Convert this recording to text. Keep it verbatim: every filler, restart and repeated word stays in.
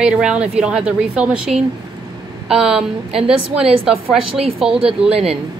It around if you don't have the refill machine. Um, and this one is the freshly folded linen.